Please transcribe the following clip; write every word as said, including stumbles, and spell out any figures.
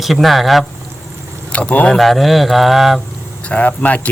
คลิปหน้าครับ ครับผม หลายๆเด้อครับ ครับมากิน